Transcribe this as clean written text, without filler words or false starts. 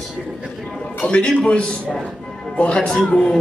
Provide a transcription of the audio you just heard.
Ommy Dimpoz wakati yuko.